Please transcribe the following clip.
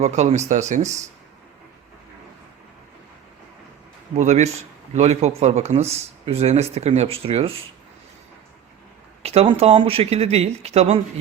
Bakalım isterseniz. Burada bir lollipop var, bakınız. Üzerine sticker'ını yapıştırıyoruz. Kitabın tamamı bu şekilde değil. Kitabın